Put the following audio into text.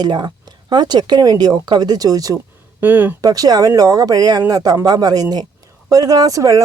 ആ ചെക്കന് വേണ്ടിയോ? കവിത ചോദിച്ചു. പക്ഷെ അവൻ ലോക പിഴയാണെന്നാ തമ്പാൻ പറയുന്നേ. ഒരു ഗ്ലാസ് വെള്ളം.